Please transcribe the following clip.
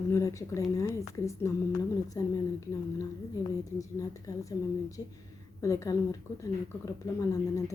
రక్షకుడైన యేసుక్రీస్తు నామంలో మరొకసారి మీ అందరికీ నా వందనాలు. దేవుడు చిన్న కాల సమయం నుంచి ఉదయకాలం వరకు తన యొక్క కృపలో మనందరినీ.